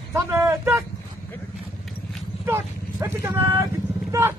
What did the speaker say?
সামনে দেখ।